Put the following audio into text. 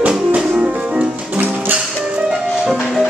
(no speech)